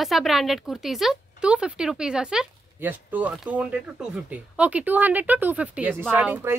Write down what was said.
ಹೊಸ branded kurtis 250 ರುಪೀಸಾ sir? Yes, 200 to 250. Okay, 200 to 250. Yes, starting price.